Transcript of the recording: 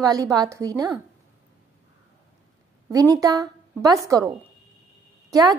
वाली बात हुई ना। विनीता, बस करो, क्या।